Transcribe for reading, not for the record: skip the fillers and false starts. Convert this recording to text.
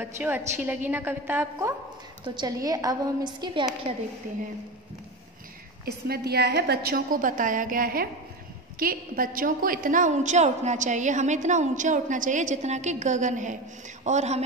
बच्चों, अच्छी लगी ना कविता आपको? तो चलिए अब हम इसकी व्याख्या देखते हैं। इसमें दिया है, बच्चों को बताया गया है कि बच्चों को इतना ऊंचा उठना चाहिए, हमें इतना ऊंचा उठना चाहिए जितना कि गगन है, और हमें।